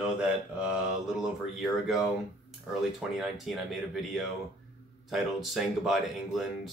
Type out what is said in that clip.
Know that a little over a year ago, early 2019, I made a video titled Saying Goodbye to England.